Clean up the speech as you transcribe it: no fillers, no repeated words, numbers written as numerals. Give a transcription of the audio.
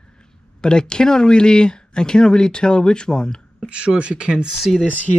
But I cannot really tell which one. Not sure if you can see this here.